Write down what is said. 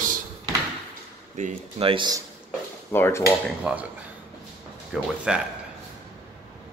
The nice large walk-in closet. Go with that.